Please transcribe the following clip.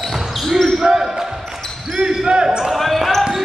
Defense! Defense!